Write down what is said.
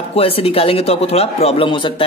आपको ऐसे निकालेंगे तो आपको थोड़ा प्रॉब्लम हो सकता है।